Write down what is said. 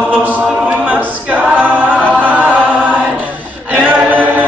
Through my sky. And